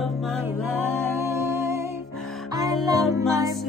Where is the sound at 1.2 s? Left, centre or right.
Centre.